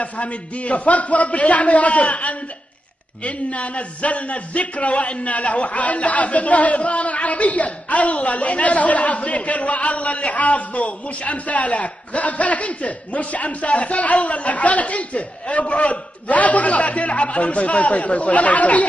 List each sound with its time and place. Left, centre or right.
0.0 s speech: left